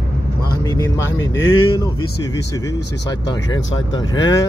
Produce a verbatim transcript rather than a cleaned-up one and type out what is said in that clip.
Mais menino, mais menino, vice, vice, vice, sai tangente, sai tangente.